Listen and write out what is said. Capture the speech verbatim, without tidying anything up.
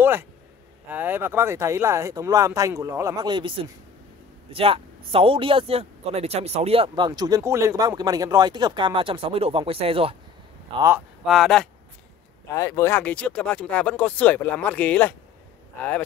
Này. Đấy, và các bác thể thấy là hệ thống loa âm thanh của nó là Mark Levinson. Được chưa ạ? sáu đĩa nhá. Con này được trang bị sáu đĩa. Vâng, chủ nhân cũ lên các bác một cái màn hình Android tích hợp cam ba trăm sáu mươi độ vòng quay xe rồi. Đó, và đây. Đấy, với hàng ghế trước các bác chúng ta vẫn có sưởi và làm mát ghế này. Đấy, và